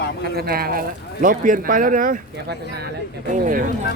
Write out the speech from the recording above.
พัฒนาแล้ว เราเปลี่ยนไปแล้วนะ แกพัฒนาแล้วแก โอ้